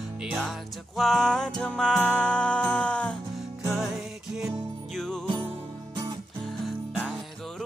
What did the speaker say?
อยากจะคว้าเธอมา เคยคิดอยู่ แต่ก็รู้